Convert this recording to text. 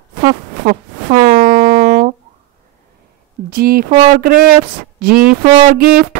F, F, F. G for grapes, G for gift.